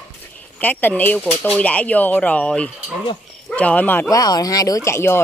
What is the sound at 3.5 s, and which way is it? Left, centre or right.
Speech, left.